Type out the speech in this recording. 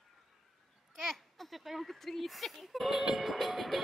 Oke. Ada kayak kudu ngising.